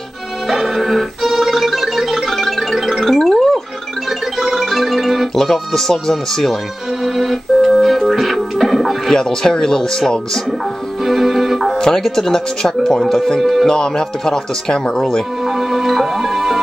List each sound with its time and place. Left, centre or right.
0.5 s music: centre
5.3 s speech: centre
7.0 s music: centre
9.1 s speech: centre
11.0 s music: centre
11.8 s speech: centre
13.4 s speech: centre
13.7 s speech: centre
15.4 s music: centre